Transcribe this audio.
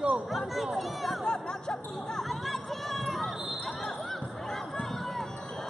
Go. Back up, match up who you got.